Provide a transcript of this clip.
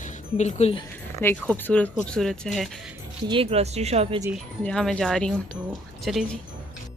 बिल्कुल लाइक खूबसूरत खूबसूरत से है। ये ग्रॉसरी शॉप है जी जहाँ मैं जा रही हूँ, तो चलिए जी।